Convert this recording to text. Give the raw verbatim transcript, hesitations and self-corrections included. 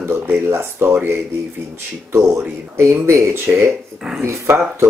Della storia e dei vincitori, e invece il fatto